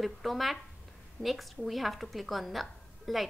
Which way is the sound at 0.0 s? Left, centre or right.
Centre.